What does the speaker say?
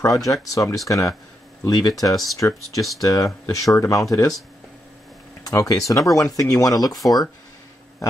Project, so I'm just going to leave it stripped just the short amount it is. Okay, so number one thing you want to look for